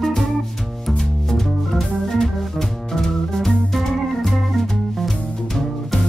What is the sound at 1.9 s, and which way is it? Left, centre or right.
Organ, centre.